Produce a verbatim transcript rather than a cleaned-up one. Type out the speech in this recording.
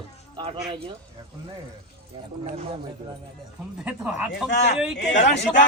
કાઠો રહેજો. કરણ સીધા.